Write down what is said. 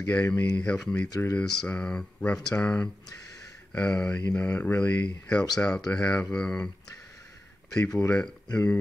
Gave me, helping me through this rough time. You know, it really helps out to have people who